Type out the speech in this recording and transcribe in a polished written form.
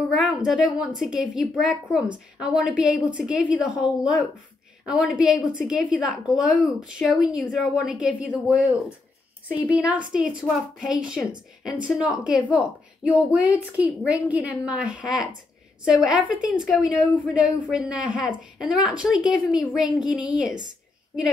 Around. I don't want to give you breadcrumbs. I want to be able to give you the whole loaf. I want to be able to give you that globe, showing you that I want to give you the world. So you're being asked here to have patience and to not give up. Your words keep ringing in my head. So everything's going over and over in their head, and they're actually giving me ringing ears. You know,